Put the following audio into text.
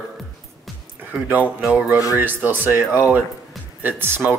Who don't know rotaries, they'll say, oh, it smokes.